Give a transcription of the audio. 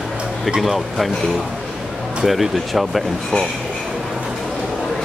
Taking a lot of time to ferry the child back and forth.